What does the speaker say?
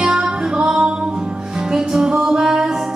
Plus grand que tous vos restes.